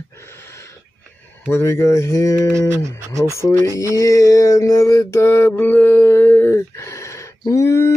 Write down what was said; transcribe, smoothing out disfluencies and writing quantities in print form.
What do we got here? Hopefully, yeah, another doubler. Woo!